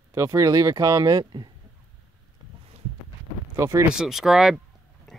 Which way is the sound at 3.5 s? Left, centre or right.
Right.